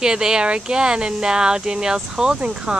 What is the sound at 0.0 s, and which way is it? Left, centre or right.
Speech, centre.